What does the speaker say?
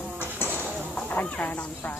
I'd try it on Friday.